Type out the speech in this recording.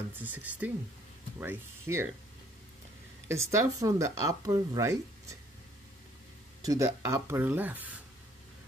Fantasy 16 right here. It starts from the upper right to the upper left.